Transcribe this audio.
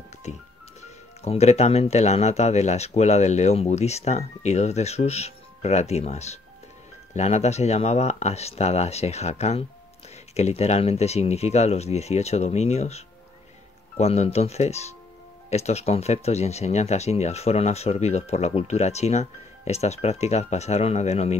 Concretamente la nata de la escuela del león budista y dos de sus pratimas. La nata se llamaba Astadashehakan, que literalmente significa los 18 dominios. Cuando entonces estos conceptos y enseñanzas indias fueron absorbidos por la cultura china, estas prácticas pasaron a denominarse.